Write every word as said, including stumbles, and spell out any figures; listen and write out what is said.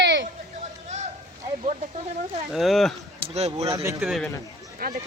দেখতে দেবে না।